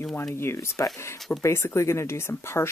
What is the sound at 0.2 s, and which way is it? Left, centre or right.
Speech, left.